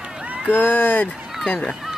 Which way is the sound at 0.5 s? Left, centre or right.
Left.